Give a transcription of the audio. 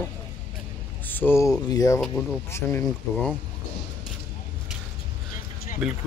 So we have a good option in Gurgaon. बिल्कुल।